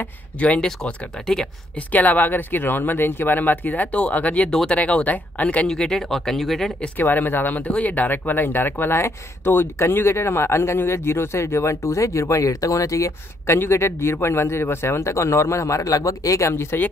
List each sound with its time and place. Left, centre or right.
0.4 s speech: left
1.8 s speech: left
4.5 s speech: centre
4.7 s speech: left
5.7 s speech: centre
7.0 s speech: left
13.6 s speech: left
16.4 s speech: left